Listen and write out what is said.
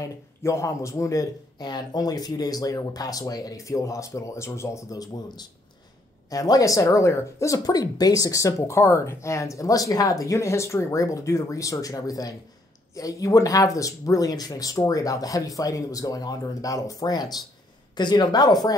Johann was wounded, and only a few days later would pass away at a field hospital as a result of those wounds. And like I said earlier, this is a pretty basic, simple card, and unless you had the unit history, were able to do the research and everything, you wouldn't have this really interesting story about the heavy fighting that was going on during the Battle of France. Because, you know, the Battle of France